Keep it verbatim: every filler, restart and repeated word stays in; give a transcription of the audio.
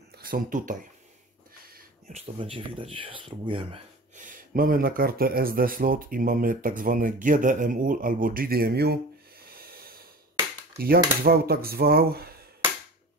Są tutaj. Nie wiem, czy to będzie widać, spróbujemy. Mamy na kartę S D slot i mamy tak zwany G D M U albo G D M U. Jak zwał, tak zwał.